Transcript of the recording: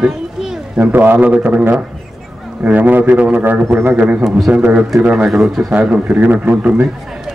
ఎంతో ఆహ్లాదకరంగా యమునా తీరంలో కాకపోయినా కనీసం హుస్సేన్ సాగర్ తీరాన ఇక్కడ వచ్చి సాయంత్రం తిరిగినట్లు ఉంటుంది.